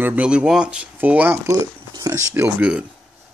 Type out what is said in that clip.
milliwatts, full output, that's still good.